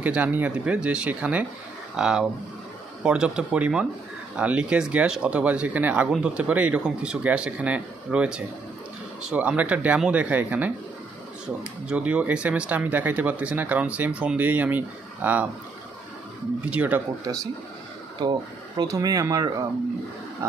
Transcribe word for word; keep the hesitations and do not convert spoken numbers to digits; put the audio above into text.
জানিয়ে দিবে যে সেখানে পর্যাপ্ত পরিমাণ লিকেজ গ্যাস অথবা সেখানে আগুন ধরতে পারে এরকম কিছু গ্যাস এখানে রয়েছে। সো আমরা একটা ডেমো দেখাই এখানে। সো যদিও এস এম এসটা আমি দেখাইতে পারতেছি না, কারণ সেম ফোন দিয়েই আমি ভিডিওটা করতেছি। তো প্রথমেই আমার।